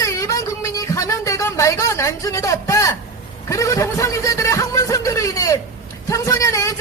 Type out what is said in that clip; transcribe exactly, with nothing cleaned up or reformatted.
일반 국민이 감염되건 말건 안중에도 없다. 그리고 동성애자들의 항문 선교로 인해 청소년 에이즈.